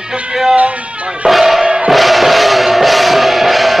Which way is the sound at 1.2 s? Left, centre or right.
Centre.